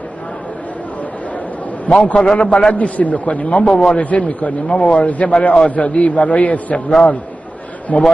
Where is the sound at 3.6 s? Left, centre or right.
Centre.